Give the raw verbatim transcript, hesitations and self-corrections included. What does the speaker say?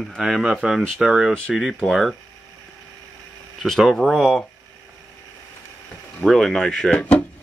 A M F M stereo C D player. Just overall, really nice shape.